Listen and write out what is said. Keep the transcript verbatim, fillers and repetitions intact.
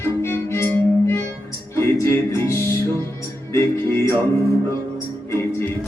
এ যে দৃশ্য দেখি অন্ধ, এ যে।